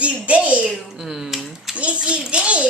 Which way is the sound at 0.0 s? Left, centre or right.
Right.